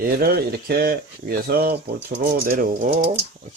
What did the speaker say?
얘를 이렇게 위에서 볼트로 내려오고.